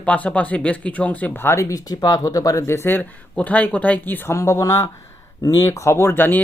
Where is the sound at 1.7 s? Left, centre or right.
Left.